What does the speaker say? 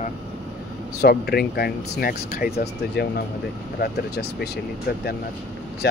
Soft drink and snacks खायचं असतं जेवणामध्ये रात्रीच्या स्पेशली, तर त्यांना.